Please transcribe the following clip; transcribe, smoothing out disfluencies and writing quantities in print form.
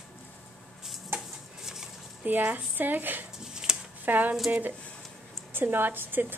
The Aztec founded Tenochtitlan.